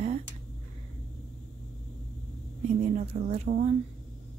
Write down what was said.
Maybe another little one.